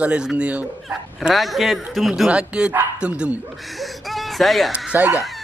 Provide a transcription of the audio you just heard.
Qaleysniyo. Racket Dum Dum. Racket Dum Dum. Saiga. Saiga.